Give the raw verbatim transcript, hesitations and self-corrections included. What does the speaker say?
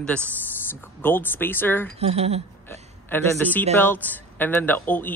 This gold spacer, and then the seat belt, and then the O E.